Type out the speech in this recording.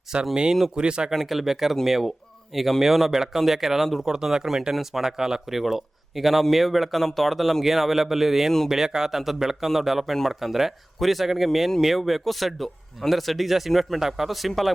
Sir, ಮೇಯ್ನು ಕುರಿ ಸಾಕಾಣಿಕೆಯಲ್ಲಿ ಬೇಕಾದ್ರೆ ಮೇವು. ಈಗ ಮೇವು ನಾವು ಬೆಳ್ಕೊಂಡು, ಯಾಕೆ ಎಲ್ಲ ದುಡ್ಡು ಕೊಡ್ತಂದ್ರೆ ಹಾಕ್ರೆ ಮೇಂಟೆನೆನ್ಸ್ ಮಾಡೋಕ್ಕಾಗಲ್ಲ ಕುರಿಗಳು. ಈಗ ನಾವು ಮೇವು ಬೆಳ್ಕೊಂಡು ನಮ್ಮ ತೋಟದಲ್ಲಿ ನಮ್ಗೆ ಏನು ಅವೈಲೇಬಲ್ ಇದೆ, ಏನು ಬೆಳೆಯೋಕ್ಕಾಗತ್ತೆ ಅಂಥದ್ದು ಬೆಳ್ಕೊಂಡು ನಾವು ಡೆವಲಪ್ಮೆಂಟ್ ಮಾಡ್ಕೊಂಡ್ರೆ, ಕುರಿ ಸಾಕಾಣಿಕೆ ಮೇನ್ ಮೇವು ಬೇಕು, ಸಡ್ಡು. ಅಂದರೆ ಸಡ್ಡಿಗೆ ಜಾಸ್ತಿ ಇನ್ವೆಸ್ಟ್ಮೆಂಟ್ ಹಾಕೋದು ಸಿಂಪಲ್ ಆಗಿ.